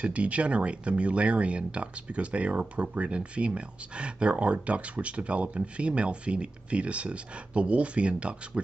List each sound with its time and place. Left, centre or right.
0.0 s speech: right